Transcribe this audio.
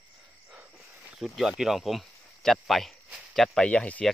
สุดยอดพี่น้องผม จัดไป จัดไปอย่าให้เสีย